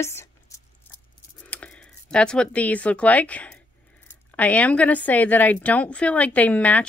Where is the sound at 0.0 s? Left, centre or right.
Centre.